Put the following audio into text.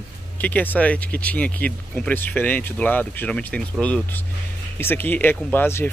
O que que é essa etiquetinha aqui com preço diferente do lado, que geralmente tem nos produtos? Isso aqui é com base de